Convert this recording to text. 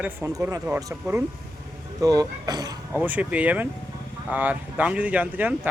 Phone করুন অথবা WhatsApp করুন, তো অবশ্যই পেয়ে যাবেন। আর দাম যদি জানতে চান।